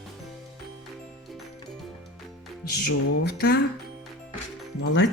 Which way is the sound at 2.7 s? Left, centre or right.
Left.